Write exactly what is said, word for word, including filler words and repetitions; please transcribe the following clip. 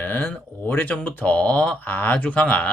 오래전부터 아주 강한.